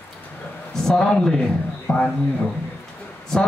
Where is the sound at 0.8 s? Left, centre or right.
Centre.